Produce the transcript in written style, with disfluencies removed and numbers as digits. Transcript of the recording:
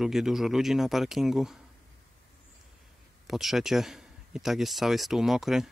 Drugie, dużo ludzi na parkingu. Po trzecie, i tak jest cały stół mokry.